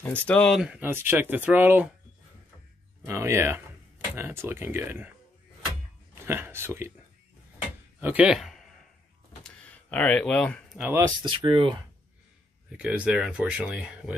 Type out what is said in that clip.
Installed. Let's check the throttle. Oh yeah, that's looking good. Sweet. Okay. All right, well, I lost the screw that goes there, unfortunately,